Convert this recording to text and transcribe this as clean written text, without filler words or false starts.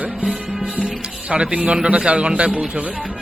3.5 ঘন্টাটা 4 ঘন্টায় পৌঁছবে।